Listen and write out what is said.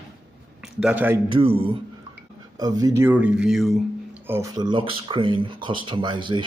that I do a video review of the lock screen customization.